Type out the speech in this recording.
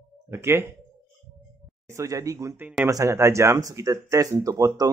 Okey. So jadi gunting memang sangat tajam. So kita test untuk potong.